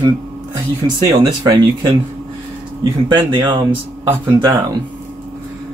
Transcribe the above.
You can see on this frame you can bend the arms up and down.